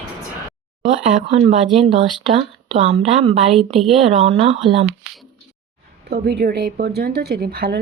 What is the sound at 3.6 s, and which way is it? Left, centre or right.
Speech, centre.